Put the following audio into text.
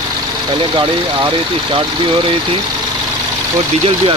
पहले गाड़ी आ रही थी, स्टार्ट भी हो रही थी और डीजल भी आ।